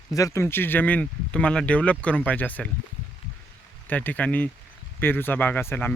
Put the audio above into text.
जर तुमची जमीन तुम्हाला डेव्हलप करून पाहिजे असेल, त्या ठिकाणी पेरूचा बाग असेल.